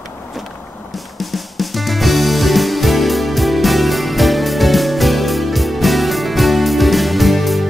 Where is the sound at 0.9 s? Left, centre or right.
Centre.